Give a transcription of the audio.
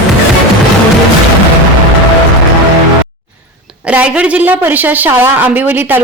रायगड जिल्हा परिषद शाळा आंबिवली.